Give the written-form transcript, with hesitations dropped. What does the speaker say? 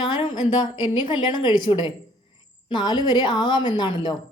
ഞാനും എന്താ എന്നെയും കല്യാണം കഴിച്ചൂടെ? 4 വരെ ആകാമെന്നാണല്ലോ.